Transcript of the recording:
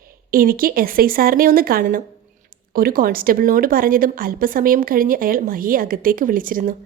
എനിക്ക് SI സാറിനെ ഒന്ന് കാണണം. ഒരു കോൺസ്റ്റബിളിനോട് പറഞ്ഞതും അല്പസമയം കഴിഞ്ഞ് അയാൾ മഹിയെ അകത്തേക്ക് വിളിച്ചിരുന്നു.